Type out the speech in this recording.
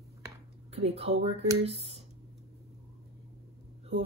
Could be coworkers.